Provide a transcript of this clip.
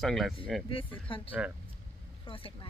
Sunglasses. Yeah. This is protect my.